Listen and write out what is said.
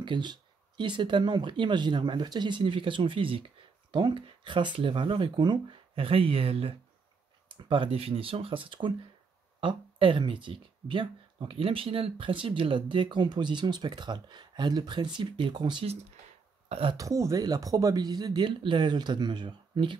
يمكنش. I c'est un nombre imaginaire، ما عنده حتى شي signification physique. Donc خاص les valeurs يكونوا réelles. Par définition خاصها تكون hermétique. Bien. Donc إلا مشينا لل principe ديال la décomposition spectrale. هذا le principe il consiste à trouver la probabilité ديال les résultats de mesure. ملي.